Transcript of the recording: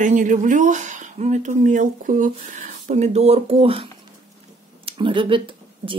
Я не люблю эту мелкую помидорку, но любит.